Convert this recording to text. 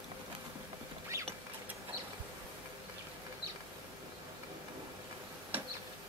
(no speech)